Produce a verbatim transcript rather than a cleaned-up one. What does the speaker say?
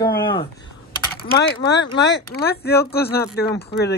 Going on? My my my my vehicle's not doing pretty.